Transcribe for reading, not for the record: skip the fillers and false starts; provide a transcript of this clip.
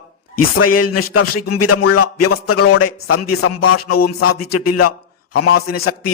Israel നിഷ്കർഷിക്കും വിധമുള്ള വ്യവസ്ഥകളോടെ സന്ധി സംഭാഷണവും സാധിച്ചിട്ടില്ല. ഹമാസിന് ശക്തി.